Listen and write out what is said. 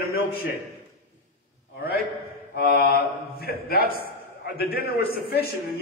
A milkshake. All right? The dinner was sufficient. And